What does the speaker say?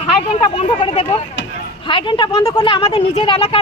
হাইড্রেনটা বন্ধ করে দেবো। হাইড্রেনটা বন্ধ করলে আমাদের নিজের এলাকার।